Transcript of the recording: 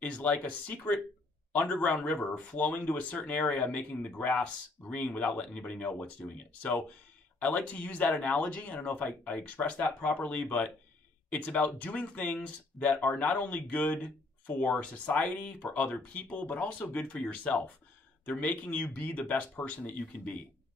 is like a secret underground river flowing to a certain area, making the grass green without letting anybody know what's doing it. So I like to use that analogy. I don't know if I expressed that properly, but it's about doing things that are not only good for society, for other people, but also good for yourself. They're making you be the best person that you can be.